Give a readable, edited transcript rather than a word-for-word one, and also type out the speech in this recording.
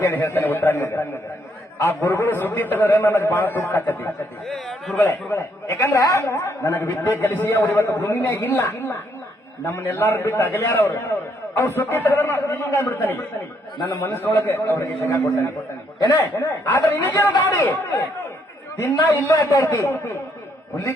ಹೇಳಿ ಹೇಳ್ತಾನೆ ಉತ್ತರ ನಿನಗೆ. ಆ ಗುರುಗಳು ಸುದ್ದಿ ತಗೊಂಡ್ರೆ ನನಗೆ ಬಹಳ ದುಃಖ ಆಕತಿ ಗುರುಗಳೇ. ಯಾಕಂದ್ರ ನನಗೆ ವಿದ್ಯೆ ಕಲಿಸಿ ಅವ್ರು ಇವತ್ತು ಭೂಮಿ ಮ್ಯಾಗ ಇಲ್ಲ. ನಮ್ಮನ್ನೆಲ್ಲಾರು ಬಿಟ್ಟು ಅಗಲ್ಯಾರ ಅವ್ರು. ಅವ್ರು ಸುದ್ದಿ ತಗೊಂಡ್ರೆ ನಾ ಫೀಲಿಂಗ್ ಆಗ್ಬಿಡ್ತಾನೆ. ನನ್ನ ಮನಸ್ಸೊಳಗೆ ಅವ್ರಿಗೆ ಜಾಗ ಕೊಡ್ತಾನೆ ಏನೇ. ಆದ್ರೆ ನಿನಗೇನು ದಾಡಿ ದಿನ ಇಲ್ಲೇ ಅಡ್ಡಾಡ್ತಿ ಹುಲಿ.